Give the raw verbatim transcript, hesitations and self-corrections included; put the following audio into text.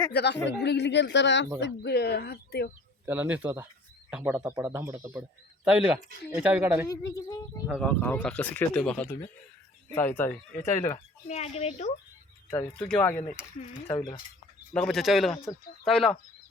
जर असं गुली गेलं तर असं हसते. त्याला नेतो आता. धंबडा तपडा धंबडा तपडा. चावी का? ए, चावी काढा रे. हा का हो का, कसं खेळतोय बघा तुम्ही. चावी, चावी, ए, चावी का? मैं आगे बैठू? चावी तू किंवा आगे नाही. चावी लगा लगा बच्चा, चावी लगा. चल, चावी लावा.